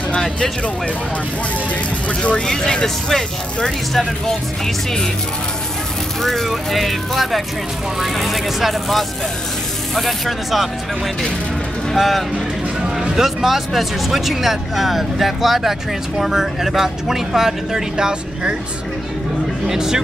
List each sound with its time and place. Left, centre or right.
2.0 s speech: left
2.4 s speech: centre
6.2 s speech: centre
11.9 s speech: centre
13.0 s speech: centre
19.7 s speech: centre